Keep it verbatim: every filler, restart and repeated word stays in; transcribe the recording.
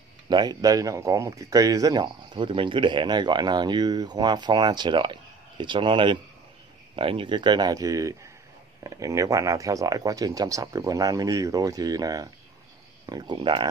Đấy, đây nó cũng có một cái cây rất nhỏ. Thôi thì mình cứ để này gọi là như hoa phong lan chờ đợi thì cho nó lên. Đấy, như cái cây này thì nếu bạn nào theo dõi quá trình chăm sóc cái vườn lan mini của tôi thì là cũng đã.